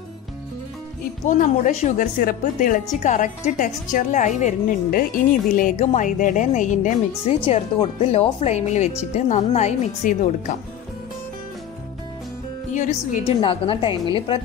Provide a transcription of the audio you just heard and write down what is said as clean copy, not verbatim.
ഇപ്പോൾ നമ്മുടെ sugar syrup തിളച്ച് കറക്റ്റ് ടെക്സ്ചറിലായി വരുന്നുണ്ട്. ഇനി ഇതിലേക്ക് മൈദയുടെ നെയ്യിന്റെ മിക്സ് ചേർത്ത് കൊടുത്ത് ലോ ഫ്ലെയിമിൽ വെച്ചിട്ട് നന്നായി മിക്സ് ചെയ്ത് കൊടുക്കാം. ഈ ഒരു സ്വീറ്റ് ഉണ്ടാക്കുന്ന ടൈമിൽ